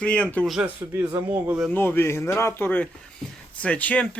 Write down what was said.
Клієнти вже собі замовили нові генератори. Це Champion.